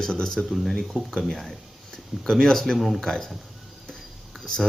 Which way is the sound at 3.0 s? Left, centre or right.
Centre.